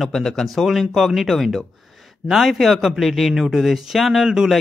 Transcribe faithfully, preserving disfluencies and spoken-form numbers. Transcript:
Open the console incognito window. Now if you are completely new to this channel, do like.